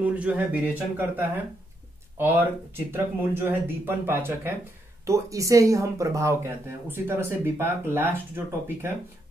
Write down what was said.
मूल जो है विरेचन करता है और चित्रक मूल जो है दीपन पाचक है, तो इसे ही हम प्रभाव कहते हैं। उसी तरह से विपाक लास्ट जो टॉपिक है।